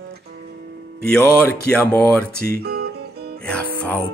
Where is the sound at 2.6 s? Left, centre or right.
Right.